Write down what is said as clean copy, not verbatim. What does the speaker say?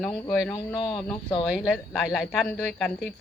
น้องรวยน้องนอบน้องสอยและหลาย ๆ ท่านด้วยกันที่